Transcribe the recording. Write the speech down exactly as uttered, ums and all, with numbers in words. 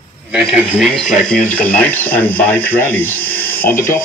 Related means like musical nights and bike rallies. On the top.